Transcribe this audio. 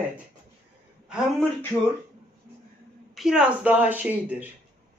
Evet. Hammer curl biraz daha şeydir.